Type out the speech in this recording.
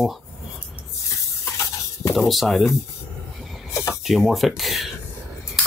Double-sided, geomorphic.